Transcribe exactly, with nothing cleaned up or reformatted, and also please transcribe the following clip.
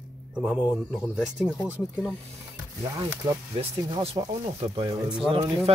Dann haben wir auch noch ein Westinghouse mitgenommen. Ja, ich glaube, Westinghouse war auch noch dabei, aber wir sind noch nicht.